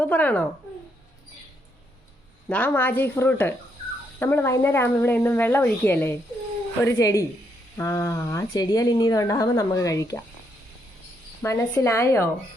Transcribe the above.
സൂപ്പറാണോ? ദാ magic fruit. നമ്മൾ വൈകുന്നേരം ആകുമ്പോൾ ഇവിടെ എന്നും വെള്ളം ഒഴിക്കുകയല്ലേ ഒരു ചെടി. ആ ചെടിയിൽ ഇനി ഇതുണ്ടാകുമ്പോൾ നമുക്ക് കഴിക്കാം. മനസ്സിലായോ?